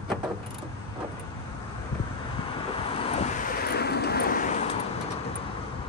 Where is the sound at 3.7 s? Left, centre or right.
Left.